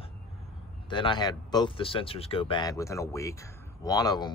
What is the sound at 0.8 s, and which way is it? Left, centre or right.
Speech, centre.